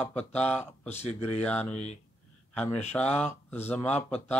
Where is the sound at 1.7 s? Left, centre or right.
Left.